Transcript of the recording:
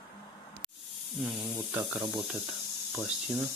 Вот так работает пластина.